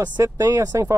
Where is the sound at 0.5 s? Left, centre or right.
Right.